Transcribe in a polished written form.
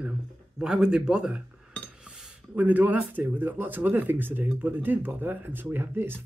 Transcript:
Why would they bother when they don't have to? They've got lots of other things to do, but they did bother, and so we have this.